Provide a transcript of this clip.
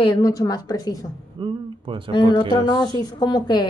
Es mucho más preciso. Puede ser. En el otro no, sí es como que.